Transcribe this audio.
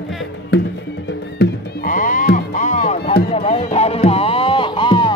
ठालिया भाई ठालिया।